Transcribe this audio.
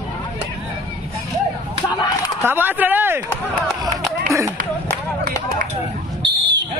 சபாஸ்.